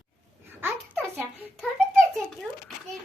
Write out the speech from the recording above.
Arkadaşlar tabii de çekiyorum.